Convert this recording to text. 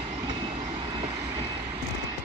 (no speech)